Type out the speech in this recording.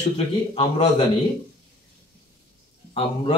সূত্র কি আমরা জানি, আমরা।